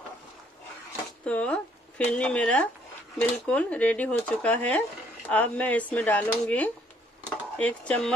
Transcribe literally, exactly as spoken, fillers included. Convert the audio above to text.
तो फिरनी मेरा बिल्कुल रेडी हो चुका है। अब मैं इसमें डालूंगी एक चम्मच।